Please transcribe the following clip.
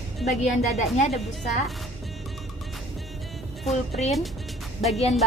Bagian dadanya ada busa, full print. Bagian